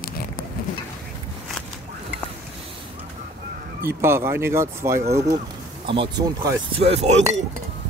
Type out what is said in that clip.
IPA Reiniger 2 Euro, Amazon-Preis 12 Euro.